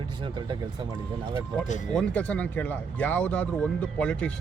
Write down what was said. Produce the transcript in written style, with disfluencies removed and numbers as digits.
Politician ಕರೆಕ್ಟಾಗಿ ಕೆಲಸ ಮಾಡಿದ್ರೆ ನಾವ್ಯಾಕೆ ಬರ್ತಾ ಇದ್ವಿ? ಒಂದು ಕೆಲಸ ನಾನು ಕೇಳಲ್ಲ, ಯಾವುದಾದ್ರೂ ಒಂದು ಪಾಲಿಟಿಷಿಯನ್.